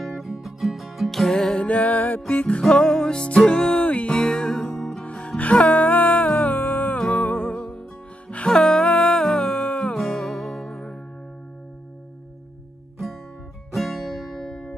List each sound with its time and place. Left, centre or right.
0.0 s music: centre
1.6 s music: left
2.4 s music: left
4.7 s music: centre
5.0 s music: left
10.3 s music: left
13.7 s music: centre